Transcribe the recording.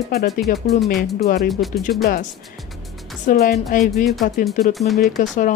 Pada 30 Mei 2017. Selain Ivy, Fatin turut memiliki seorang